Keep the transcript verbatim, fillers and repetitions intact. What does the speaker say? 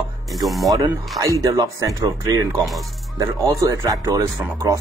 into a modern, highly developed center of trade and commerce that will also attract tourists from across.